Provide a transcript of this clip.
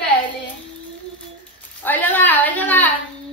Olha lá, olha lá.